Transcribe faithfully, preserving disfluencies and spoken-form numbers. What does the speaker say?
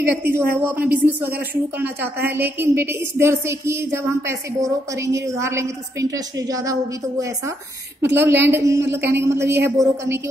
व्यक्ति जो है वो अपना बिजनेस वगैरह शुरू करना चाहता है, लेकिन बेटे इस डर से कि जब हम पैसे बोरो करेंगे, उधार लेंगे तो उस पर इंटरेस्ट रेट ज़्यादा होगी, तो वो ऐसा मतलब लैंड मतलब कहने का मतलब ये है बोरो करने की।